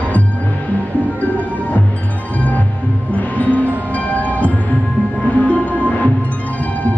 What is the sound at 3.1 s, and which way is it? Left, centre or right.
Music, left.